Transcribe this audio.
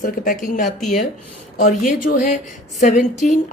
तरह के पैकिंग में आती है। और ये जो है 17।